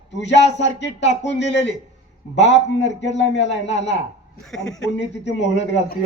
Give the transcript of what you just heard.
तुझ्यासारखी टाकून दिलेली. बाप नरखेडला मेलाय नाना आणि पुण्य तिथे मोहळत घालतो.